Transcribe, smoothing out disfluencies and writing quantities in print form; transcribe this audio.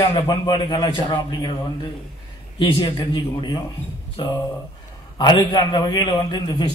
அந்த பண்பாடு கலாச்சாரம் அப்படிங்கிறத வந்து ஈஸியாக தெரிஞ்சிக்க முடியும். ஸோ அதுக்கு அந்த வகையில் வந்து இந்த.